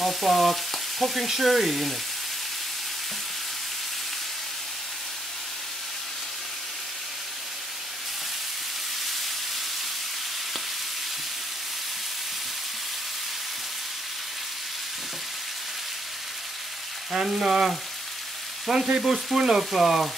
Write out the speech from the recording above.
Of cooking sherry in it. And 1 tablespoon of